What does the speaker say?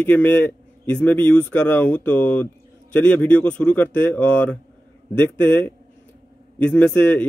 कि मैं इसमें भी यूज़ कर रहा हूँ। तो चलिए वीडियो को शुरू करते हैं और देखते हैं इसमें से।